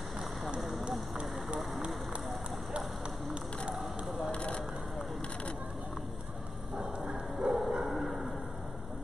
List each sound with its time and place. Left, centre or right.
0.6 s a sound: centre
4.3 s crushing: left
7.3 s dog: centre
7.8 s vehicle: centre